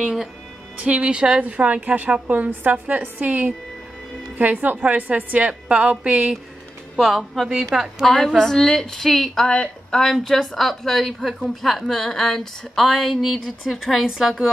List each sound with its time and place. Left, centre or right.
0.8 s a woman's voice: right
7.0 s speech: centre
8.4 s a woman's voice: centre
9.5 s speech: centre
10.0 s speech: centre